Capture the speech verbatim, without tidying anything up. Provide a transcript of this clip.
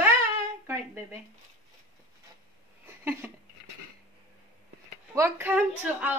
Great, baby. Welcome to our.